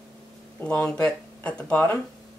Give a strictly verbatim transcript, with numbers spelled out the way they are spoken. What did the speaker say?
Long bit at the bottom.